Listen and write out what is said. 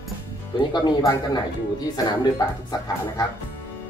ตัวนี้ก็มีวางจำหน่ายอยู่ที่สนามเดินป่าทุกสาขานะครับ